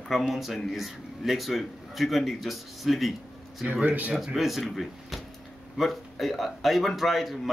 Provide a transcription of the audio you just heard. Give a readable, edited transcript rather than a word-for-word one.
Crampons and his legs were frequently just slippy. Yeah, very slippery. Yes, very slippery. But I even tried.